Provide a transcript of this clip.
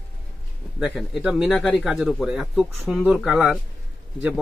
দেখেন এটা মিনাকারি কাজের উপরে এত সুন্দর কালার যে।